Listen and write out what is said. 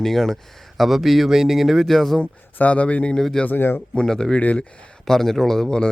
ആണ്. അപ്പോൾ PU പെയിൻറ്റിങ്ങിന്റെ വ്യത്യാസവും സാധാ പെയിൻറ്റിങ്ങിന്റെ വ്യത്യാസം ഞാൻ മുന്നത്തെ വീഡിയോയിൽ പറഞ്ഞിട്ടുള്ളത് പോലെ.